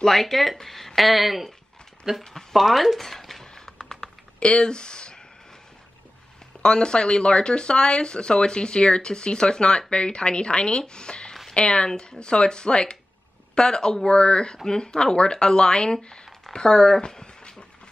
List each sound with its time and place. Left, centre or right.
0.0 s speech: centre
2.1 s speech: right
2.5 s speech: centre
3.5 s a sound: left
4.4 s speech: left
6.6 s speech: left
16.5 s a sound: left